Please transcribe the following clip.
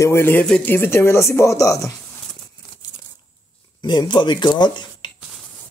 Tem o ele refletivo e tem o ele assim bordado. Mesmo fabricante.